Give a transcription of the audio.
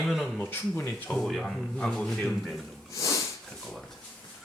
뭐 충분히 저 양하고 대응되는 정도 될 것 같아요.